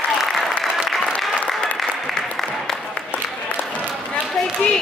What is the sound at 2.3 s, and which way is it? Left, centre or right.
Music, centre.